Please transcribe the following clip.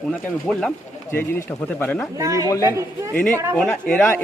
ওনাকে আমি বললাম যে এই জিনিসটা হতে পারে না। ইনি বললেন, এরা।